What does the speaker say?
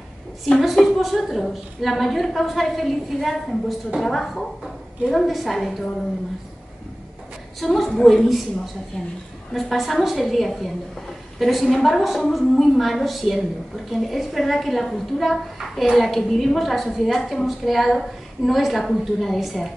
Si no sois vosotros la mayor causa de felicidad en vuestro trabajo, ¿de dónde sale todo lo demás? Somos buenísimos haciendo, nos pasamos el día haciendo, pero sin embargo somos muy malos siendo, porque es verdad que la cultura en la que vivimos, la sociedad que hemos creado, no es la cultura de ser.